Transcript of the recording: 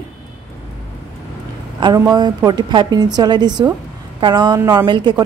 আৰু মই 45 মিনিটছলৈ দিছোঁ, কাৰণ নৰ্মেল কেকত।